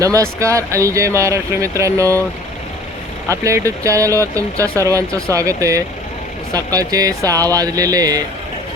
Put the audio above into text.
नमस्कार आणि जय महाराष्ट्र मित्रांनो, आपल्या यूट्यूब चॅनलवर तुमचं सर्वांचं स्वागत आहे. सकाळचे 6 वाजलेले आहे.